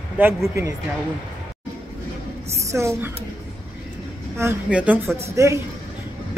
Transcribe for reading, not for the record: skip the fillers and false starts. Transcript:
That grouping is their own. So we are done for today.